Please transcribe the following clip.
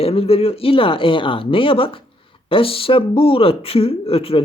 Emir veriyor. İla ea. Neye bak? Es-sebbura tü ötüreli.